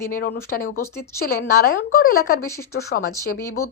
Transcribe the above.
দিনের অনুষ্ঠানে উপস্থিত ছিলেন নারায়ণগড় এলাকার বিশিষ্ট সমাজসেবী।